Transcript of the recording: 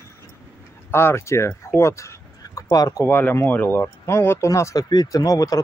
Арки, вход к парку Валя Морилор. Ну вот у нас, как видите, новый тротуар.